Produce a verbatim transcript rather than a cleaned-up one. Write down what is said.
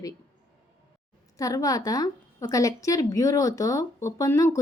తర్వాత ఒక లెక్చర్ బ్యూరోతో ఒప్పందం.